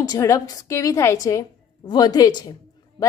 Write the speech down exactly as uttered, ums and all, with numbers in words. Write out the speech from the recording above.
ઝડપ કેવી થાય છે? વધે છે.